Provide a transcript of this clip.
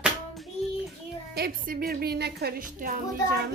Hepsi birbirine karıştı anlayacağınız.